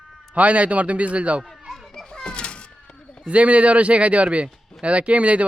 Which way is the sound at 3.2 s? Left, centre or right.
Right.